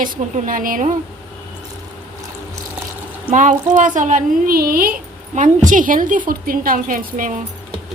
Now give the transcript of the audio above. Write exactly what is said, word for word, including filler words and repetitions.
చేసుకుంటున్నాను నేను. మా ఉపవాసాలు అన్నీ మంచి హెల్తీ ఫుడ్ తింటాం ఫ్రెండ్స్ మేము.